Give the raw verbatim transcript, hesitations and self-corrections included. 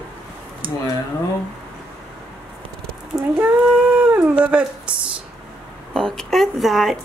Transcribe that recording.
Wow. Oh my god, I love it. Look at that.